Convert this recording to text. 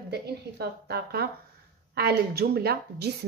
مبدأ انحفاظ الطاقة على الجملة جسم.